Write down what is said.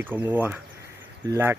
Cómo va la